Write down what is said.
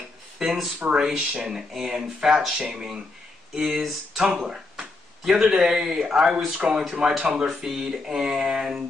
Thinspiration and fat shaming is Tumblr. The other day, I was scrolling through my Tumblr feed and